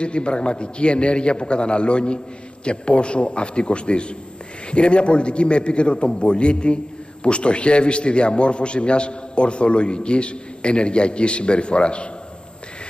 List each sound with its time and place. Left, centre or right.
0.0 s a man's voice: left